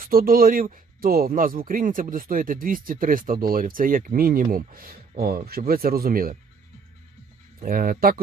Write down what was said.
100 доларів, то в нас в Україні це буде стоїти 200-300 доларів. Це як мінімум. О, щоб ви це розуміли. Також.